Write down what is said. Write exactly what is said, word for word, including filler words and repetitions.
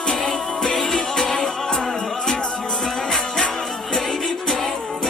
Baby, babe, I will treat you right. Baby, babe.